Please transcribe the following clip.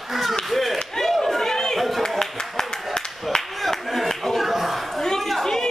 Yeah. Thank you, Lord. Oh, God.